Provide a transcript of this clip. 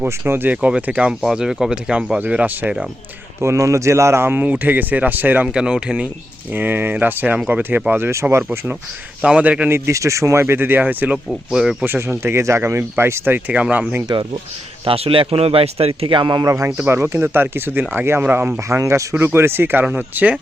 প্রশ্ন যে কবে থেকে আম পাওয়া যাবে, কবে থেকে আম পাওয়া যাবে রাজশাহীর আম। তো অন্য অন্য জেলার আম উঠে গেছে, রাজশাহীর আম কেন ওঠেনি, রাজশাহীর আম কবে থেকে পাওয়া যাবে, সবার প্রশ্ন। তো আমাদের একটা নির্দিষ্ট সময় বেঁধে দেওয়া হয়েছিল প্রশাসন থেকে যে আগামী 22 তারিখ থেকে আমরা আম ভাঙতে পারবো। তা আসলে এখনও 22 তারিখ থেকে আম আমরা ভাঙতে পারবো, কিন্তু তার কিছুদিন আগে আমরা আম ভাঙা শুরু করেছি। কারণ হচ্ছে